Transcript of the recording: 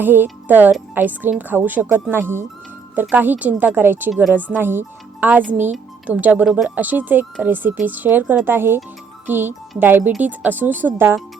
आहे तर आईस्क्रीम खाऊ शकत नाही, तर काही चिंता करायची गरज नाही. आज मी तुमच्याबरोबर अशीच एक रेसिपी शेअर करत आहे की डायबिटीज असूनसुद्धा.